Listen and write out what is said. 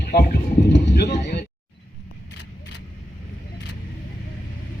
જો તો.